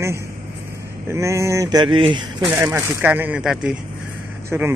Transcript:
Ini dari punya majikan ini tadi suruh.